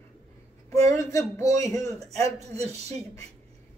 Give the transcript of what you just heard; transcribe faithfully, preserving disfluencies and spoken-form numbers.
Where is the boy who is after the sheep?